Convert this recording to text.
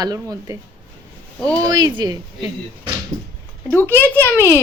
আলোর মধ্যে। ওই যে ঢুকিয়েছি আমি।